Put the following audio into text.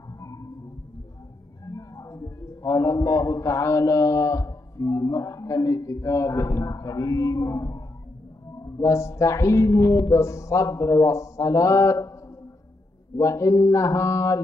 قال الله تعالى في محكم كتابه الكريم: واستعينوا بالصبر والصلاة وإنها.